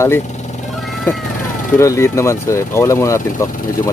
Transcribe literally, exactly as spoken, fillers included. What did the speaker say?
Ali. Pero liit naman. So, pakawalan muna natin to. Medyo